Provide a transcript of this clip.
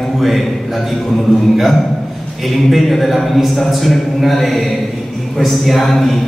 Due la dicono lunga e l'impegno dell'amministrazione comunale in questi anni.